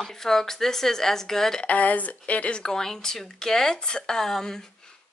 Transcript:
Folks, this is as good as it is going to get.